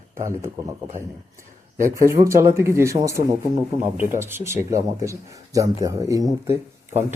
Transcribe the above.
তাহলে তো কোনো কথাই নেই। এক ফেসবুক চালাতে গিয়ে যে সমস্ত নতুন নতুন আপডেট আসছে সেগুলো আমাদের জানতে হবে। এই মুহূর্তে।